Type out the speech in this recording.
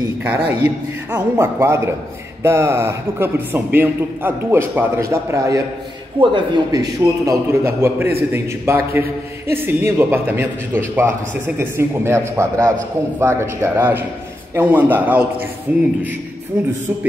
Icaraí, a uma quadra do Campo de São Bento, a duas quadras da praia, Rua Gavião Peixoto, na altura da Rua Presidente Backer. Esse lindo apartamento de 2 quartos, 65 metros quadrados, com vaga de garagem, é um andar alto de fundos super.